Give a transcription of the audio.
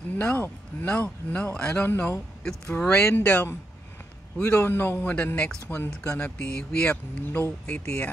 No, no, no, I don't know. It's random. We don't know when the next one's gonna be. We have no idea.